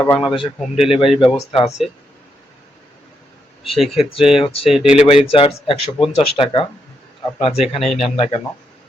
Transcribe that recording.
বাংলাদেশে হোম ডেলিভারির ব্যবস্থা আছে। সেই ক্ষেত্রে হচ্ছে ডেলিভারি চার্জ 150 টাকা, আপনার যেখানেই নেন না কেন।